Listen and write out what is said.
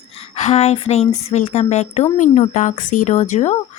Hi friends, welcome back to Minnu talks. ఈరోజు